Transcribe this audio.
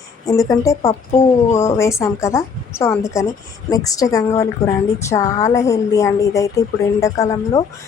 ఎందుకంటే పప్పు వేసాం కదా, సో అందుకని. నెక్స్ట్ గంగవల్లి కూర అండి, చాలా హెల్దీ అండి ఇదైతే. ఇప్పుడు ఎండాకాలంలో.